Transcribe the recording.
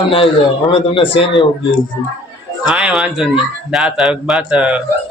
આવી જાય, અમે તમને સેન એવું કહીએ છીએ. કાંઈ વાંધો નહીં, દાંત આવે બાત આવે.